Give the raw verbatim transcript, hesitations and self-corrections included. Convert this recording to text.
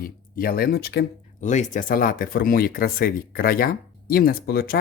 Ялиночки. Листя салати формує красиві края, і в нас виходить.